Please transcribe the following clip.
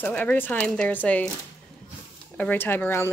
So every time around